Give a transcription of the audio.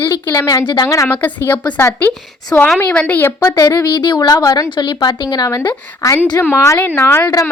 வெள்ளிக்கிழமை அஞ்சு தாங்க நமக்கு சிகப்பு சாத்தி. சுவாமி வந்து எப்போ தெரு வீதி உலா வரும்னு சொல்லி பார்த்தீங்கன்னா வந்து அன்று மாலை 4:30.